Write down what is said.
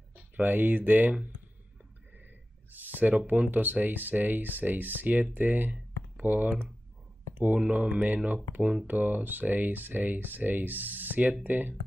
Raíz de 0.6667 por 1 menos 0.6667.